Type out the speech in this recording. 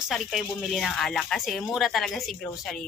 Grocery kayo bumili ng alak kasi mura talaga si grocery.